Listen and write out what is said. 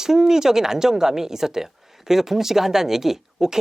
심리적인 안정감이 있었대요. 그래서 붐씨가 한다는 얘기, 오케이.